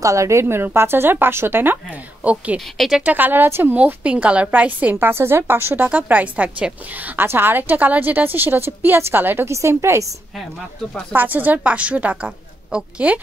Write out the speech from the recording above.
Colour red maroon 5500, তাই না? হ্যাঁ। ওকে, এটা একটা কালার আছে mauve pink colour, price same 5500 টাকা প্রাইস থাকছে। আচ্ছা, আর একটা কালার যেটা আছে সেটা হচ্ছে পিঁয়াজ কালার, এটা কি সেম প্রাইস? হ্যাঁ, মাত্র 5500 টাকা। ওকে।